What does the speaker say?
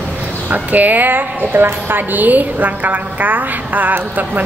Oke, itulah tadi langkah-langkah untuk